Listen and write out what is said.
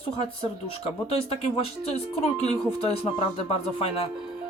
Słuchać serduszka, bo to jest takie właśnie, to jest Król Kielichów, to jest naprawdę bardzo fajne.